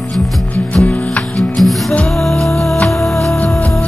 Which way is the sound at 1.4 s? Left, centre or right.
Centre.